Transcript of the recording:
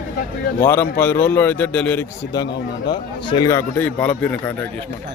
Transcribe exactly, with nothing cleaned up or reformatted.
వారం పది రోజుల్లో అయితే డెలివరీకి సిద్ధంగా ఉందంట. సేల్ కాకుంటే ఈ బాలపీరుని కాంటాక్ట్ చేసి మాట్లాడు.